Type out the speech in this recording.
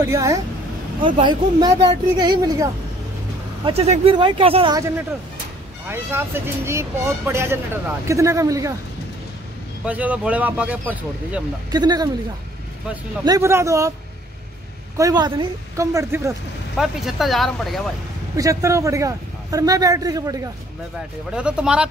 बढ़िया है। और भाई को मैं बैटरी का ही मिल गया। अच्छा जगबीर भाई, कैसा रहा जनरेटर? भाई साहब सचिन जी बहुत बढ़िया जनरेटर रहा। कितने का मिल गया? बस ये तो भोले बाबा के ऊपर छोड़ दीजिए हमने। कितने का मिल गया? बस नहीं बता दो आप, कोई बात नहीं, कम बढ़ती भाई 75,000 में पड़ गया भाई। 75 में पड़ गया। और मैं बैटरी के पड़ गया। मैं बैटरी पड़ गया तो तुम्हारा।